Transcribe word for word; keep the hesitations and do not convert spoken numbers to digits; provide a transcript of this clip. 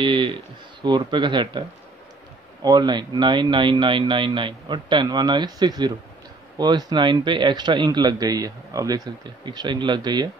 ये सौ रुपये का सेट है, all nine nine nine nine nine nine और टेन वन आ गया सिक्स ज़ीरो, और इस नाइन पे एक्स्ट्रा इंक लग गई है, आप देख सकते हैं एक्स्ट्रा इंक लग गई है।